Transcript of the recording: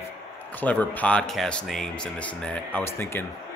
Clever podcast names and this and that. I was thinking,